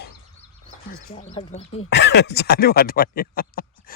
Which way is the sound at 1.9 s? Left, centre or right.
Left.